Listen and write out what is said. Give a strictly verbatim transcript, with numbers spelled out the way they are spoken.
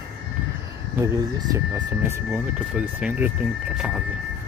Nós vamos descer. Essa é a minha segunda que eu tô descendo e eu tô indo pra casa.